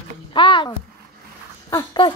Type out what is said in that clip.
Ah, guys.